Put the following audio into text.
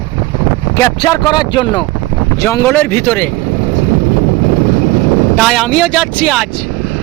Capture করার জন্য জঙ্গলের ভিতরে। তাই আমিও যাচ্ছি আজ।